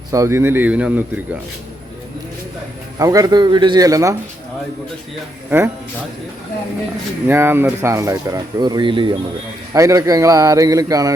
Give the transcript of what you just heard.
സൗദിയിൽ നിന്ന് ലീവിന് വന്ന് ഒത്തിരിക്കുകയാണ്. നമുക്കടുത്ത് വീഡിയോ ചെയ്യാമല്ലോ എന്നാ? ഞാൻ അന്നൊരു സാധനം ഉണ്ടാക്കി തരാം, ഒരു റീൽ ചെയ്യാം നമുക്ക്. അതിനിടയ്ക്ക് നിങ്ങൾ ആരെങ്കിലും കാണാൻ.